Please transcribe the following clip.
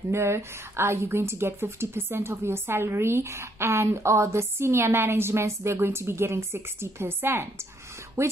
No, you're going to get 50% of your salary, and or the senior management, they're going to be getting 60%, which